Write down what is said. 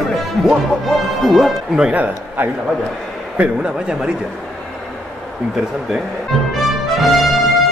No hay nada, hay una valla, pero una valla amarilla. Interesante, ¿eh?